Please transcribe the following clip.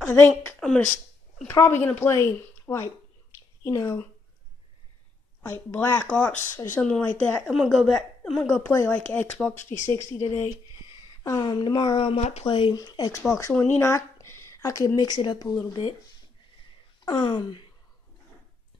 I think I'm probably gonna play like, you know, like Black Ops or something like that. I'm gonna go play like Xbox 360 today. Tomorrow I might play Xbox One. You know, I could mix it up a little bit.